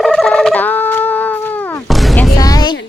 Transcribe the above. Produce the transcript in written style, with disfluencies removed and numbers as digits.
Yasai.